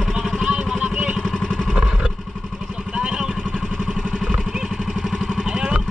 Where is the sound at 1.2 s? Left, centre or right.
Centre.